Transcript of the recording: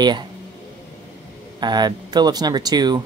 Phillips number 2.